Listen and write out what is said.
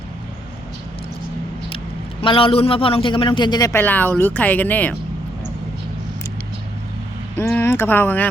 มารอลุ้นว่าพ่อน้องเทนกับแม่น้องเทนจะได้ไปลาวหรือใครกันแน่ กะเพรากับงาม